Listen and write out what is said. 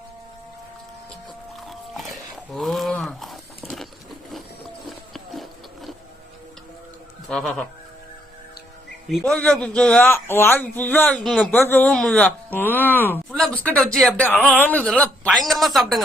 ஓ ஆஹா. Okay, வாய் ஃபுல்லா இருக்குங்க, பேசவும் முடியல. ஃபுல்லா பிஸ்கட் வச்சு அப்படியே ஆன்னு இதெல்லாம் பயங்கரமா சாப்பிட்டேங்க.